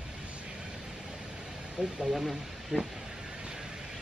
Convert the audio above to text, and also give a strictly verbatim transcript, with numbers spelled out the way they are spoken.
Ahí está ya, mi amor. Listo.